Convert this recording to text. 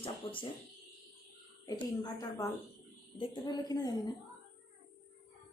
Disturb করছে। এটি inverter bulb, দেখতে পেলে কিনা জানি না।